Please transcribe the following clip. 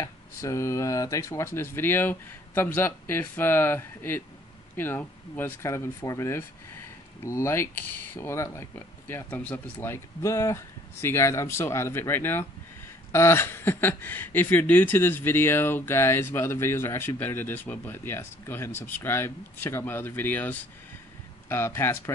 So thanks for watching this video. Thumbs up if it, you know, was kind of informative. Like, well, not like, but yeah, thumbs up is like. See, guys, I'm so out of it right now. If you're new to this video, guys, my other videos are actually better than this one, but yes, go ahead and subscribe. Check out my other videos, past, present.